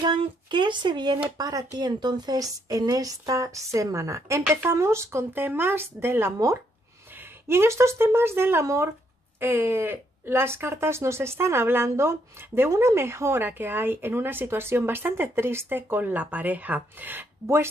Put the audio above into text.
¿Qué se viene para ti entonces en esta semana? Empezamos con temas del amor. Y en estos temas del amor, las cartas nos están hablando de una mejora que hay en una situación bastante triste con la pareja.